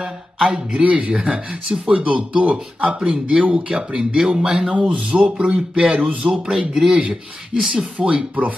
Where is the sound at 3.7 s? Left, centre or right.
Right.